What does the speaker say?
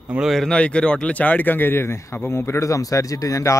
നമ്മൾ വരുന്ന വഴിക്ക് ഒരു ഹോട്ടലിൽ ചായ അടിക്കാൻ കയറിയായിരുന്നേ. അപ്പോൾ മൂപ്പരോട് സംസാരിച്ചിട്ട് ഞാൻ.